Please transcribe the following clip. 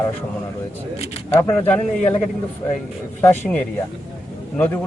বাড়ার সম্ভাবনা রয়েছে। আর আপনারা জানেন এই এলাকাটি কিন্তু ফ্লাশিং এরিয়া, নদীগুলো।